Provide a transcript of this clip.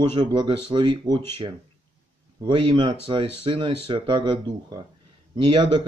Боже, благослови, Отче, во имя Отца и Сына и Святаго Духа. Не ядох.